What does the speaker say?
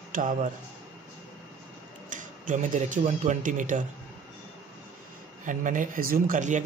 tower जो हमें दे रखी है 120 मीटर, एंड मैंने एज्यूम कर लिया।